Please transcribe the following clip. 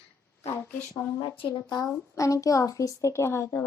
কালকে সোমবার ছিল, তাও মানে কি অফিস থেকে হয়তো।